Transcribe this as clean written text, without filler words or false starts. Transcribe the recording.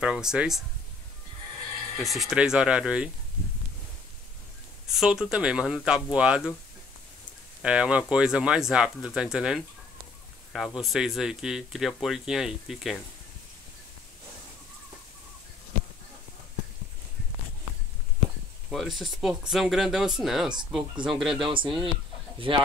Pra vocês. Esses três horários aí. Solto também, mas no tabuado é uma coisa mais rápida, tá entendendo? Pra vocês aí que cria porquinho aí, pequeno. Agora esses porcozão grandão assim não, esses porcozão grandão assim já.